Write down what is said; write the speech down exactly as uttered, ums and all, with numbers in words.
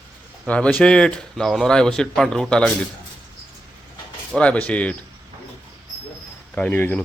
रायबा शेठ नावानं रायबा शेठ पांढरं उठायला लागलीत. ओ रायबा शेठ, काय नियोजन?